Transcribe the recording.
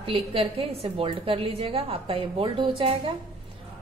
Click करके इसे bold कर लीजिएगा, आपका ये बोल्ड हो जाएगा।